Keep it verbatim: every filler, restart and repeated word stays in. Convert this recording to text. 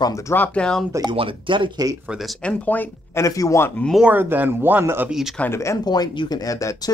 From the dropdown that you want to dedicate for this endpoint. And if you want more than one of each kind of endpoint, you can add that too.